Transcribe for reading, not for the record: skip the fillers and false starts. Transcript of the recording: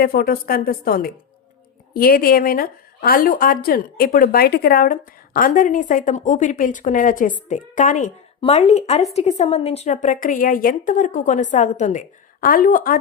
Photos కనిపిస్తోంది. ఏది ఏమైనా అల్లు అర్జున్ ఇప్పుడు బయటికి రావడం అందరినీ సైతం ఊపిరి పీల్చుకునేలా చేస్తుంది. కానీ మళ్ళీ అరెస్టుకి సంబంధించిన ప్రక్రియ ఎంతవరకు కొనసాగుతుంది? అల్లు